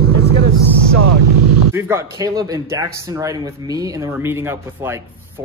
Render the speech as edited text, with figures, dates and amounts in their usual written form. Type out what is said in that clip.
It's gonna suck. We've got Caleb and Daxton riding with me, and then we're meeting up with like